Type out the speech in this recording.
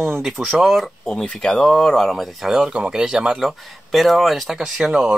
Un difusor, humificador o aromatizador, como queréis llamarlo, pero en esta ocasión lo